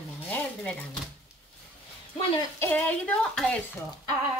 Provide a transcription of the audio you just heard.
¿eh? El de verano. Bueno, he ido a eso, a